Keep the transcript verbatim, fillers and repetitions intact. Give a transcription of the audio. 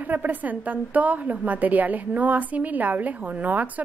Representan todos los materiales no asimilables o no absorbibles.